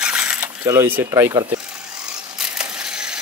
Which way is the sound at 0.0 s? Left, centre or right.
Centre.